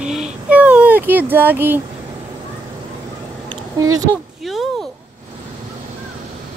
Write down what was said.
You cute doggy. You're so cute.